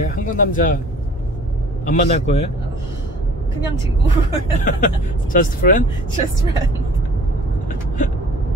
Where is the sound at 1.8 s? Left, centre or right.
Left.